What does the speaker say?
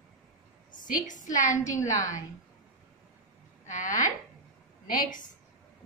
6 slanting line. And next.